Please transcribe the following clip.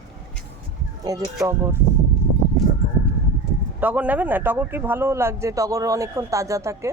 এই যে টগর, টগর নেবেন না? টগর কি ভালো লাগছে, টগর অনেকক্ষণ তাজা থাকে।